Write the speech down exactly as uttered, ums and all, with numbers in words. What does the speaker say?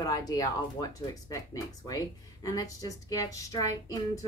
Idea of what to expect next week, and let's just get straight into